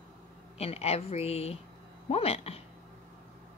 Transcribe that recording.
in every moment.